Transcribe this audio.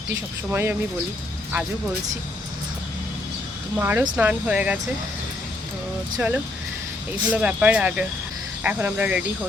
সবসময় আমি বলি, আজও বলছি। মারও স্নান হয়ে গেছে। তো চলো, এই হলো ব্যাপার। আর এখন আমরা রেডি।